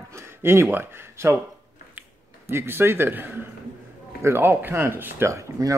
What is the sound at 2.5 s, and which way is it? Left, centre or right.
Speech, right.